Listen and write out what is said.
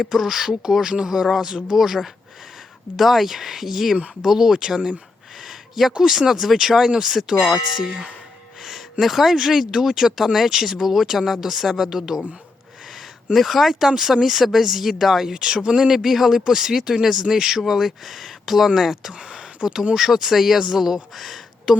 Прошу кожного разу, Боже, дай їм, болотяним, якусь надзвичайну ситуацію. Нехай вже йдуть ота нечисть болотяна до себе додому. Нехай там самі себе з'їдають, щоб вони не бігали по світу і не знищували планету, тому що це є зло.